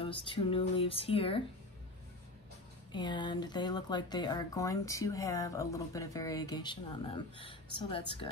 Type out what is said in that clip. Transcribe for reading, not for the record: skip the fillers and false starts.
Those two new leaves here, and they look like they are going to have a little bit of variegation on them, so that's good.